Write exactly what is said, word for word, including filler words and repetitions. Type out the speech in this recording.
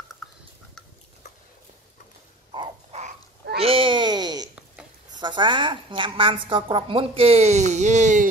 យេសាសាញ៉ាំបានស្ករគ្រាប់មុនគេយេ។